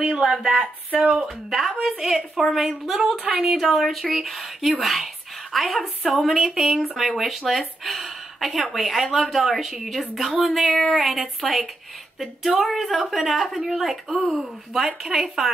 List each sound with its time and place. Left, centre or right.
0.5 s speech: right
1.2 s speech: centre
1.7 s a woman's voice: right
2.0 s a woman's voice: centre